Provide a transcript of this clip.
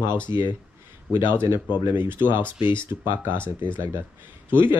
house here without any problem, and you still have space to park cars and things like that. So if you're